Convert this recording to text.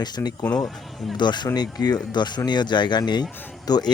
আনুষ্ঠানিক কোনো দর্শনীয় জায়গা নেই। তো।